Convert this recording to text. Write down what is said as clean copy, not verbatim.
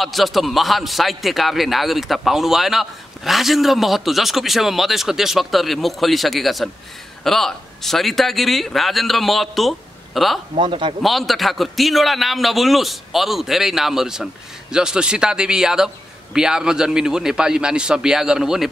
जस्तो महान साहित्यकारले नागरिकता पाउनु भएन। राजेन्द्र महतो जसको विषयमा मधेसको देशभक्तहरूले मुख खोलिसकेका छन्, र सरिता गिरी, राजेन्द्र महतो र महन्त ठाकुर, तीनवटा नाम नभुल्नुहोस्, अरू धेरै नामहरू छन्। जस्तो सीतादेवी यादव बिहारमा जन्मिनुभयो, नेपाली मानिससँग बिहा गर्नुभयो।